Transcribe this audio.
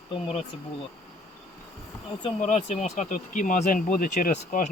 В тому році було. А у цьому році, можна сказати, такий магазин буде через кожне.